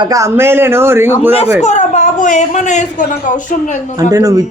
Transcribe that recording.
అక్క అమ్మేయలేను రింగ్ కుదరదు. అమ్మేసుకోరా బాబు, ఏమన్నా వేసుకో, నాకు అవసరం లేదు. అంటే నువ్వు.